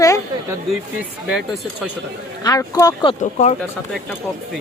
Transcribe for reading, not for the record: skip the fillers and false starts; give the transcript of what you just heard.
এটা দুই piece bat হচ্ছে 600 টাকা। আর কক কত? কক এটার সাথে একটা কক ফ্রি।